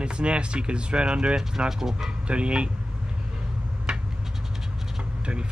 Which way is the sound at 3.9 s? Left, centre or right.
Centre.